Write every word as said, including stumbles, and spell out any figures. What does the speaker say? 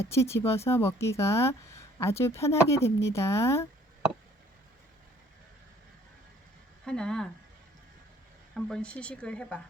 같이 집어서 먹기가 아주 편하게 됩니다. 하나 한번 시식을 해봐.